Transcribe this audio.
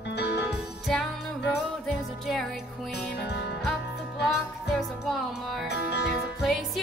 Down the road there's a Dairy Queen. Up the block there's a Walmart. There's a place you